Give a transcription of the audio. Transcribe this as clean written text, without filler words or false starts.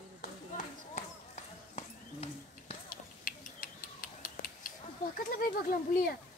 பக்கத்துல போய் பார்க்கலாம் புளிய.